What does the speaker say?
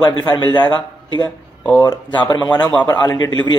Amplifier मिल जाएगा, ठीक है। और जहाँ पर मंगवाना है वहाँ पर all India delivery.